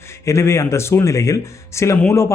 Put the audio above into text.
எனவே அந்த சூழ்நிலையில் சில மூலோபாய